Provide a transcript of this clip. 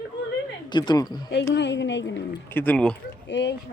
কি তুল? এইগুলো, এইগুলো, এইগুলো। কি তুলবো? এই।